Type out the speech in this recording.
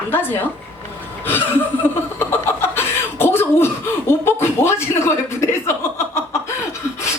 안 가세요? 거기서 옷 벗고 뭐 하시는 거예요, 무대에서?